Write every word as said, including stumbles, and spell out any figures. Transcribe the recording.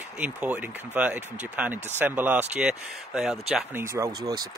Imported and converted from Japan in December last year. They are the Japanese Rolls-Royce of